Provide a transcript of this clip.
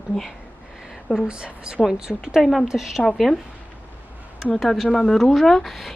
Ładnie rósł w słońcu. Tutaj mam też szałwię. No, także mamy różę.